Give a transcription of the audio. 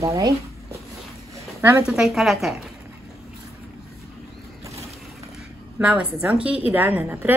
Dalej. Mamy tutaj kalateę. Małe sadzonki, idealne na